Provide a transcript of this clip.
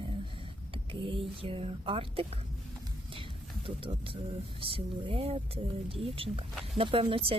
Такий артик. Тут от силует, дівчинка. Напевно, ця